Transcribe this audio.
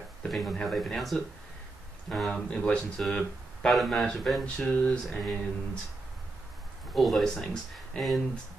depending on how they pronounce it, in relation to Button Mash Adventures and all those things. And